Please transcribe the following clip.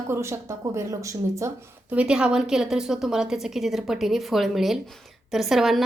करू शकता कुबेर लक्ष्मीचं. तुम्ही ते हवन केलं तरी सुद्धा तुम्हाला त्याचं कितीतरी पटीने फळ मिळेल. तर सर्वांना.